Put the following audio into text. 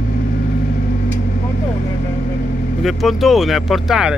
Del pontone a portare.